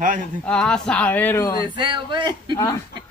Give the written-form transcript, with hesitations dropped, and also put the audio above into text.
Ah, saber. Tu deseo, pues. Ah.